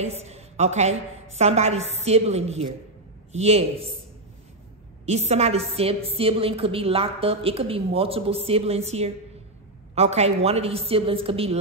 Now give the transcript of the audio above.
Okay, somebody's sibling here. Yes. If somebody's sibling could be locked up. It could be multiple siblings here. Okay, one of these siblings could be